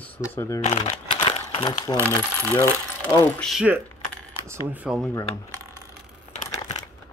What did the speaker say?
Looks like there we go. Next one is yellow. Oh shit! Something fell on the ground.